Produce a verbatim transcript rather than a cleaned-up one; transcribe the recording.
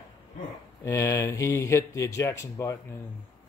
And he hit the ejection button and